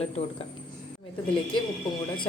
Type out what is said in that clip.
ഇട്ട് കൊടുക്കാം. സമയത്ത് ഇതിലേക്ക് ഉപ്പും കൂടെ.